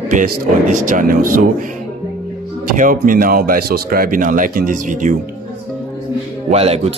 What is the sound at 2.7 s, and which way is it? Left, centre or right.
Speech, right.